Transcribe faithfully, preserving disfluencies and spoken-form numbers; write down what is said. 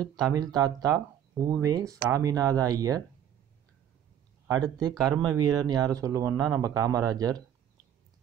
தமிழ் தாத்தா உ வே சாமிநாத ஐயர். அடுத்து கர்ம வீரர்னு யாரை சொல்லுவோம்னா நம்ம காமராஜர்.